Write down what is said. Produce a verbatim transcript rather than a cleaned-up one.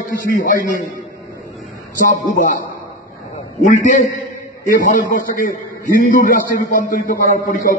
কিছুই হয়নি, সব ভুবা। উল্টে এ ভারতবর্ষকে হিন্দু রাষ্ট্রে রূপান্তরিত করার পরিকল্পনা।